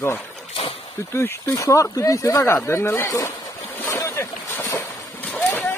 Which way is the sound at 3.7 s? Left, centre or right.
Left.